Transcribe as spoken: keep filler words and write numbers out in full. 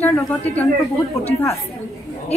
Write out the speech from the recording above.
লগতে তেওঁলোকৰ বহুত প্ৰতিভা আছে। এই।